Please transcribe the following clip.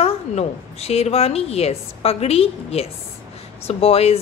No. Sherwani? Yes. Pagdi? Yes. So boy is